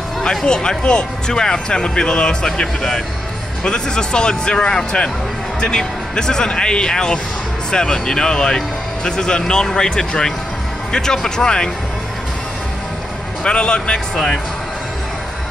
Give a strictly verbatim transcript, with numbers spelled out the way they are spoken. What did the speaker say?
I thought I thought two out of ten would be the lowest I'd give today. But this is a solid zero out of ten. Didn't even, this is an eight out of seven, you know, like, this is a non-rated drink. Good job for trying. Better luck next time.